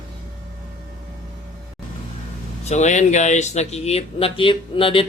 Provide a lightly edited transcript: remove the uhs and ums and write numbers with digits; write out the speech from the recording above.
So ngayon guys, nakikita na.